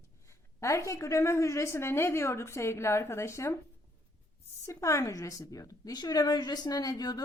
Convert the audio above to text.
Erkek üreme hücresine ne diyorduk sevgili arkadaşım? Sperm hücresi diyorduk. Dişi üreme hücresine ne diyorduk?